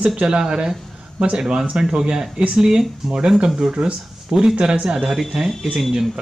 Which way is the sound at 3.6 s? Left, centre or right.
Right.